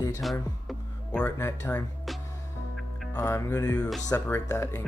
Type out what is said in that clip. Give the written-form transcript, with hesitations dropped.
Daytime or at nighttime. I'm going to separate that in